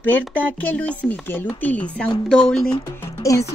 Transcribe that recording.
¿Verdad que Luis Miguel utiliza un doble en su